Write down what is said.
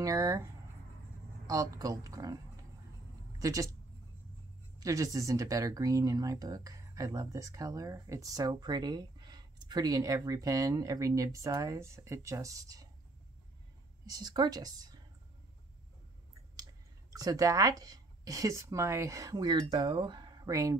Alt Goldgrun. There just isn't a better green in my book. I love this color. It's so pretty. It's pretty in every pen, every nib size. It's just gorgeous. So that is my weird bow, rainbow.